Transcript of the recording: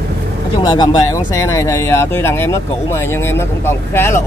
Nói chung là gầm bệ con xe này thì tuy rằng em nó cũ mà nhưng em nó cũng còn khá là.